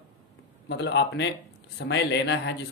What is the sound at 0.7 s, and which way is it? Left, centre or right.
Speech, left.